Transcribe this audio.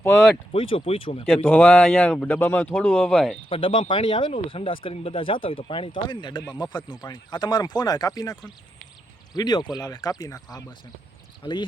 પટ. પૂછ્યું પૂછ્યું મેં. પૂછ્યું. કે ધોવા અહીંયા ડબ્બામાં થોડું અવાય. પણ ડબ્બામાં પાણી આવે ને, ઓલું સંડાસ કરીને બધા જતા હોય તો પાણી તો આવે ને ડબ્બા, મફતનું પાણી. આ તમારો ફોન આવે, કાપી નાખો ને. વિડીયો કોલ આવે, કાપી નાખો. હા, બસ એમ. એટલે ઈ.